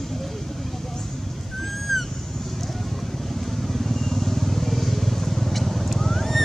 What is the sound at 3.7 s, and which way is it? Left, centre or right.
Vehicle, centre.